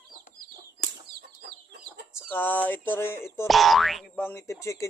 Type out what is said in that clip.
Saka ito rin yung ibang native chicken.